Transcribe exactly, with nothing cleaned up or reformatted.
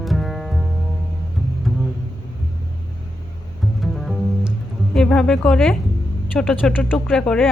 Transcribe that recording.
এভাবে করে ছোট ছোট টুকরা করে।